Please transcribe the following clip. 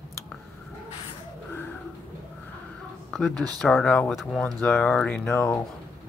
Good to start out with ones I already know.